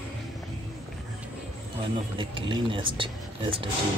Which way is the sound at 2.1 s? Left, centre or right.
Right.